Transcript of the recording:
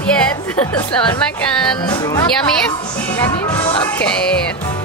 Yet. Selamat makan. Yummy? Yummy. Okay.